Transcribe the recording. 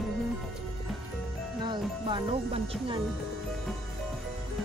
នៅបើនោះបានឆ្ងាញ់។